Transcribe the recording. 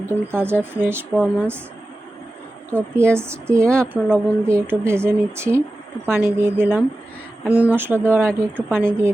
একদম তাজা ফ্রেশ পোয়া মাছ। তো পেঁয়াজ দিয়ে আপনার লবণ দিয়ে একটু ভেজে নিচ্ছি, একটু পানি দিয়ে দিলাম। আমি মশলা দেওয়ার আগে একটু পানি দিয়ে।